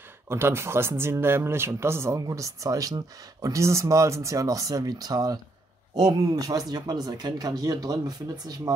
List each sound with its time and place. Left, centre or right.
0.3 s speech: right